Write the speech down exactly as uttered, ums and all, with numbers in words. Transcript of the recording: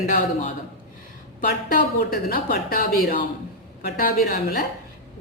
ரெண்டாவது மாதம். பட்டா போட்டதுன்னா பட்டாபிராம். பட்டாபிராமில்.